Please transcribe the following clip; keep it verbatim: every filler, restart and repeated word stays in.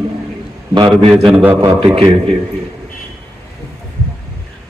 ഭാരതീയ ജനതാ പാർട്ടിക്ക്.